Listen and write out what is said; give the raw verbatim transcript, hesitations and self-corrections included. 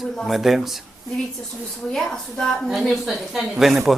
Ми дивимося. Дивіться собі своє, а сюди не Ви не.